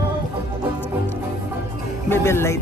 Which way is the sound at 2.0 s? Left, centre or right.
Centre.